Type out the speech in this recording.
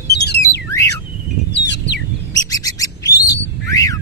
(no speech)